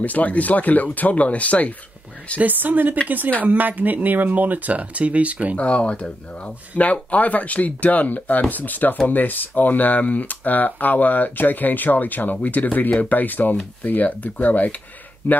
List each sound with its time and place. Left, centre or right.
0.0 s speech: left
2.3 s speech: right
5.6 s speech: left